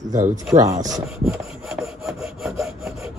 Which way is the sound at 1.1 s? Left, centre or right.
Centre.